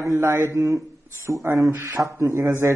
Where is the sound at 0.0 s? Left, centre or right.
Right.